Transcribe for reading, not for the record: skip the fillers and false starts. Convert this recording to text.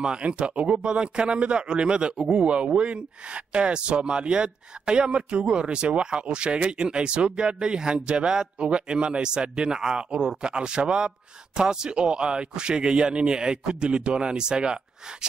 Inta ugu badan kana mida culimada ugu waaweyn ee Soomaaliyeed ayaa markii ugu horreysay waxa uu sheegay in ay soo gaadhay hanjabaad uga imanaysa dhinaca ururka Al-Shabaab, taasi oo ay ku sheegayaan in ay ku dili doonaan isaga.